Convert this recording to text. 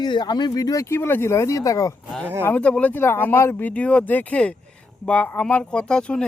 আমি ভিডিও কি বলেছিলাম, এদিকে তাকাও, আমি তো বলেছিলাম আমার ভিডিও দেখে বা আমার কথা শুনে।